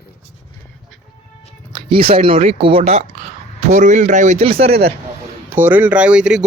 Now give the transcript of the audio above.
ಈ ಸೈಡ್ ನೋಡ್ರಿ, ಕುಬೋಟ 4 wheel drive ಐತಿಲ್ಲ sir ಇದು? 4 ವೀಲ್ ಡ್ರೈವ್ ಐತ್ರಿ.